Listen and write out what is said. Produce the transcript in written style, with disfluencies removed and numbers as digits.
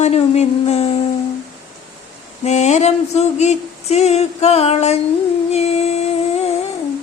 ഞാനുമിന്ന് നേരം സുഖിച്ച് കളഞ്ഞ്.